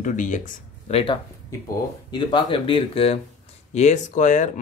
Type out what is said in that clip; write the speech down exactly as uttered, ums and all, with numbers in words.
Into dx, ரைட்டா? இப்போது இது பார்க்க எப்படி இருக்குது? ஏ ஸ்கொயர்.